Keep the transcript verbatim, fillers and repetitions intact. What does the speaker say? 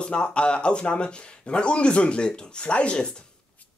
Aufnahme, wenn man ungesund lebt und Fleisch isst.